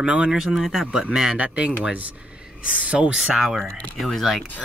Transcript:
Melon or something like that. But man, that thing was so sour. It was like,